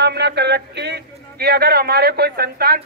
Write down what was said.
कामना कर रखी कि अगर हमारे कोई संतान।